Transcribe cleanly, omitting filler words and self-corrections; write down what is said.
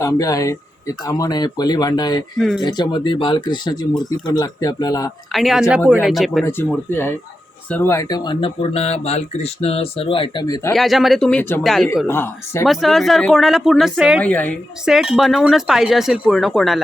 तांबे आहे, हे तामण आहे, पली भांडा आहे. याच्यामध्ये बालकृष्णाची मूर्ती पण लागते आपल्याला. आणि याच्यामध्ये अन्नपूर्णेचे पण. अन्नपूर्णाची मूर्ती आहे. सर्व आयटम, अन्नपूर्णा, बालकृष्ण, सर्व आयटम येतात. याच्यामध्ये तुम्ही द्याल करून. हा, set मध्ये मग सर, जर भेटेल. कोणाला पूर्ण सेट हे समई आहे. सेट बनवूनच पाहिजे असेल पूर्ण कोणाला.